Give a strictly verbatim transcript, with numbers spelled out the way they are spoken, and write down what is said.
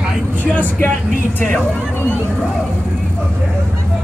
I just got detailed.